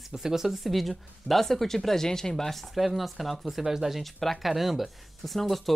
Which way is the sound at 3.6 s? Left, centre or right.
Centre.